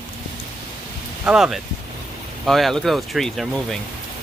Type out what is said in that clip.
I love it. Oh yeah, look at those trees, they're moving.